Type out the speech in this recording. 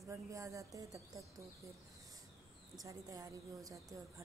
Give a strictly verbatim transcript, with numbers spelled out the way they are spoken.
Husband भी आ जाते हैं तब तक, तो फिर सारी तैयारी भी हो जाती है और खाना।